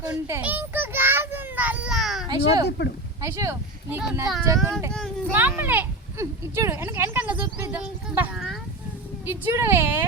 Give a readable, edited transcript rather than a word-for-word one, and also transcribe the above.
ఉంటే. ఇంకో గాజు ఉందల్లా. ఐషు. ఇప్పుడు. ఐషు, నీకు నచ్చకుంటే మామూలే. ఇచ్చుడు, వెనకంగా చూపిద్దాం. బా, ఇచ్చుడవే.